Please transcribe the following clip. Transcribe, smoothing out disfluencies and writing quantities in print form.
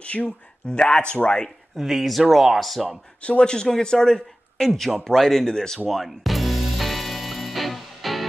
You? That's right, these are awesome. So let's just go and get started and jump right into this one.